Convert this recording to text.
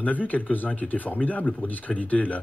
On a vu quelques-uns qui étaient formidables pour discréditer